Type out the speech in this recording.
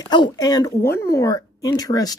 Oh, and one more interesting